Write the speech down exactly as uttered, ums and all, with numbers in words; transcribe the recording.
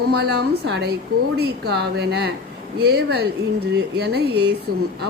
கோமளம் சடை கோடி காவென ஏவல் இன்று என ஏசும்.